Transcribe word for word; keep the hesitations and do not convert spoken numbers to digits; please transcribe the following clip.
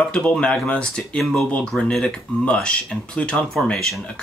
Eruptible magmas to immobile granitic mush and pluton formation.